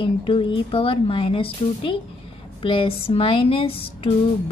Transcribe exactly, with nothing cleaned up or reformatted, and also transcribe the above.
Into e power minus two t plus minus two.